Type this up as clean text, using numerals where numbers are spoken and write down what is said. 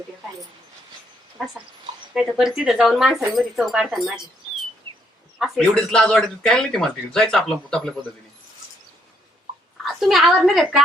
पाणी. बसा, नाही तर परत तिथं जाऊन माणसांमध्ये चव काढतात माझी असे. एवढीच लाज वाटत काय नाही ते मला तिकडे जायचं आपलं आपल्या पद्धतीने. तुम्ही आवरणार आहेत का?